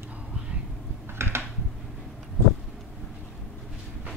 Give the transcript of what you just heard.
(no speech)